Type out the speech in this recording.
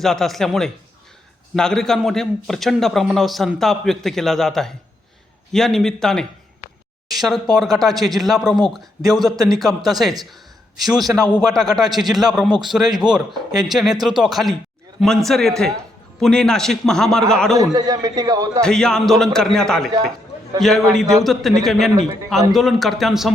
जात असल्यामुळे नागरिकांमध्ये प्रचंड प्रमाणावर संताप व्यक्त केला जात आहे. या निमित्ताने शरद पवार गटाचे जिल्हाप्रमुख देवदत्त निकम तसेच शिवसेना उबाठा गटाचे जिल्हाप्रमुख सुरेश भोर यांच्या नेतृत्वाखाली मंचर येथे पुणे नाशिक महामार्ग अडवून ठय्या आंदोलन करण्यात आले. यावेळी देवदत्त निकम यांनी आंदोलनकर्त्यांसमोर.